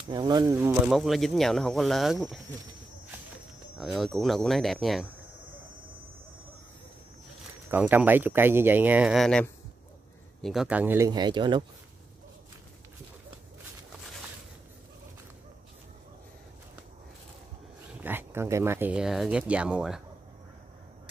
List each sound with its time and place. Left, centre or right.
0.1 s speech: centre
0.9 s speech: centre
3.7 s speech: centre
7.7 s speech: centre
18.0 s speech: centre